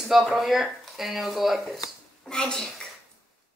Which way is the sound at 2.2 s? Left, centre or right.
Centre.